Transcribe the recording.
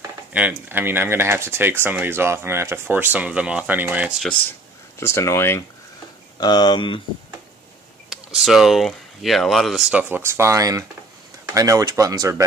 And I mean, I'm going to have to take some of these off. I'm going to have to force some of them off anyway. It's just annoying. So yeah, a lot of this stuff looks fine. I know which buttons are bad.